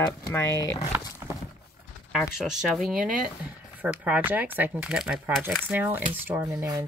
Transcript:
Up my actual shelving unit for projects. I can cut up my projects now and store them in there.